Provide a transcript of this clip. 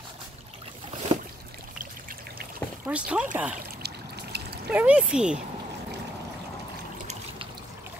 Where's Tonka? Where is he?